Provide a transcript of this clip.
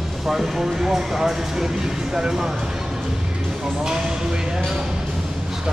The farther forward you walk, the harder it's going to be. Keep that in mind. Come all the way down. Start.